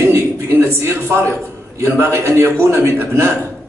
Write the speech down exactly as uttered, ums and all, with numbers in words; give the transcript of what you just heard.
مني بأن تسيير الفريق ينبغي أن يكون من أبناء.